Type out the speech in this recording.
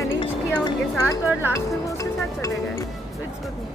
Manage किया उनके साथ और लास्ट में वो उसके साथ चले गए। तो it's good.